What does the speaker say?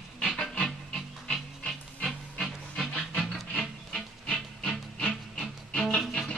(no speech)